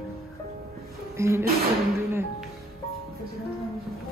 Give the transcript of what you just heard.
عین زندونه.